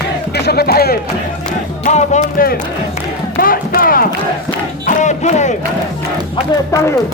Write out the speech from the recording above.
কৃষক ভাইয়ের, মা বোনদের মার্কা, আরো জোরে হাতে তালি।